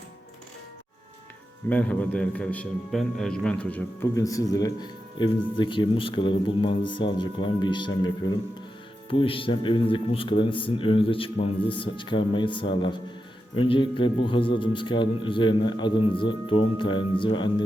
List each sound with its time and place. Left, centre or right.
1.7 s a man's voice: centre